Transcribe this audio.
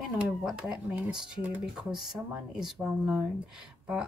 Me know what that means to you, because someone is well known, but